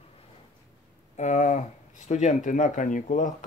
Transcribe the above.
Студенты на каникулах.